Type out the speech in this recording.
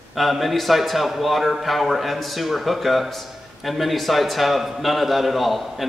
Many sites have water, power, and sewer hookups, and many sites have none of that at all. And